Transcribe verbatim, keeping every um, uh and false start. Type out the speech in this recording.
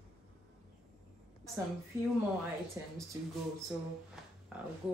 Some few more items to go, so I'll go.